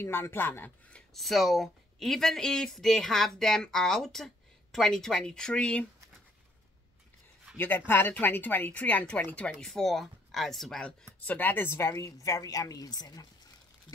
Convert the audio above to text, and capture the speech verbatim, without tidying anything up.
Month planner. So even if they have them out twenty twenty-three, you get part of twenty twenty-three and twenty twenty-four as well. So that is very, very amazing.